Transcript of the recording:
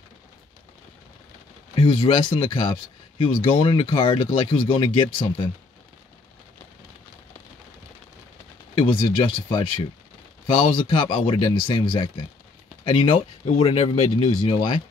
He was wrestling the cops. He was going in the car looking like he was going to get something. It was a justified shoot. If I was a cop, I would have done the same exact thing. And you know what? It would have never made the news. You know why?